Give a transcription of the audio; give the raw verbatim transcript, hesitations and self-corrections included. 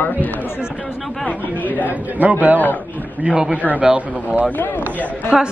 This is, there was no bell. No bell. Were you hoping for a bell for the vlog? Yes. Class.